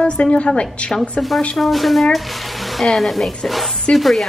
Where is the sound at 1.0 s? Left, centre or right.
Centre.